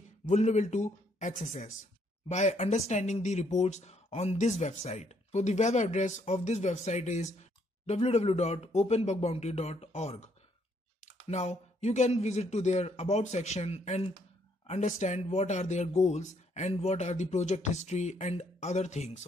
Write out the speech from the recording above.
vulnerable to XSS by understanding the reports on this website. So the web address of this website is www.openbugbounty.org. Now you can visit to their about section and understand what are their goals and what are the project history and other things.